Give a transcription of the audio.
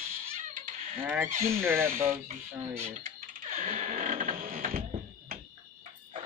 किन लडा बाउसीसँग यार।